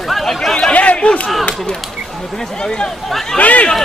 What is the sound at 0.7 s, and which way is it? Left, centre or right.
Speech, left.